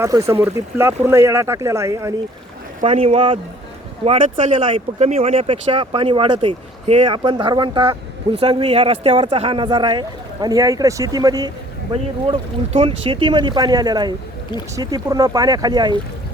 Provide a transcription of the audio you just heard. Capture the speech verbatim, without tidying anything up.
पाहतोय समोर तिथला पूर्ण येळा टाकलेला आहे आणि पाणी वा वाढत चाललेलं आहे, प- कमी होण्यापेक्षा पाणी वाढत आहे. हे आपण धारवांटा फुलसांगवी ह्या रस्त्यावरचा हा नजारा आहे आणि ह्या इकडे शेतीमध्ये म्हणजे रोड उलथून शेतीमध्ये पाणी आलेलं आहे. ही शेती पूर्ण पाण्याखाली आहे.